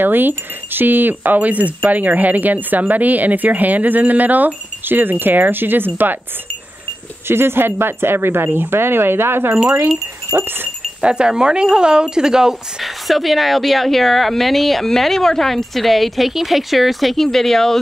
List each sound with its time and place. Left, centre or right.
0.0 s speech: right
7.2 s speech: right
10.3 s speech: right
11.0 s speech: right
12.8 s a woman's voice: centre